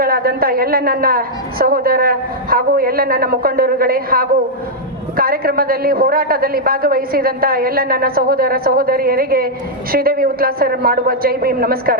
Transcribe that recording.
ಆದಂತ ಎಲ್ಲ ನನ್ನ ಸಹೋದರ ಹಾಗೂ ಎಲ್ಲ ನನ್ನ ಮುಖಂಡರುಗಳೇ ಹಾಗೂ ಕಾರ್ಯಕ್ರಮದಲ್ಲಿ ಹೋರಾಟದಲ್ಲಿ ಭಾಗವಹಿಸಿದಂತ ಎಲ್ಲ ನನ್ನ ಸಹೋದರ ಸಹೋದರಿಯರಿಗೆ ಶ್ರೀದೇವಿ ಉತ್ಲಾಸರ್ ಮಾಡುವ ಜೈ ಭೀಮ್ ನಮಸ್ಕಾರ.